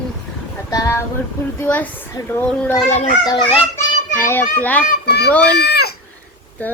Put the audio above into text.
आता भरपूर दिवस ड्रोन उडवला नव्हता. बघा, आहे आपला ड्रोन. तर.